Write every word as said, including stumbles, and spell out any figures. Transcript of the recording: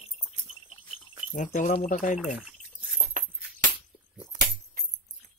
मग तेवढा मोठा काय नाही.